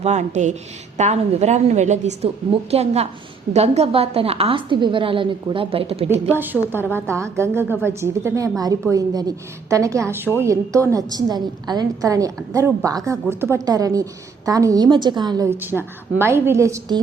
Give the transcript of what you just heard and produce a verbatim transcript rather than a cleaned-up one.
అంటే తాను వివరాలను వెల్లడిస్తూ ముఖ్యంగా గంగవ్వ తన ఆస్తి వివరాలను కూడా బయటపెట్టింది. Big boss show తర్వాత గంగవ్వ జీవితమే మారిపోయిందని, తనకి ఆ షో ఎంతో నచ్చిందని, అలానే తనని అందరూ బాగా గుర్తుపట్టారని తాను ఈ మధ్య కాలంలో ఇచ్చిన my village team.